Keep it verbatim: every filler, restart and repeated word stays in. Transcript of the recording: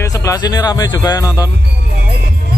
Di sebelah sini ramai juga yang nonton.